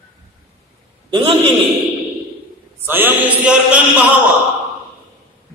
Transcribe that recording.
Dengan ini, saya mengisytiharkan bahawa.